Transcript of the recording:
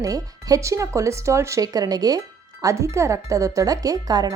ಹೆಚ್ಚಿನ ಕೊಲೆಸ್ಟ್ರಾಲ್ ಶೇಖರಣೆಗೆ, ಅಧಿಕ ರಕ್ತದೊತ್ತಡಕ್ಕೆ ಕಾರಣ.